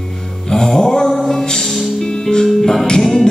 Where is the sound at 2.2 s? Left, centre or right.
Centre.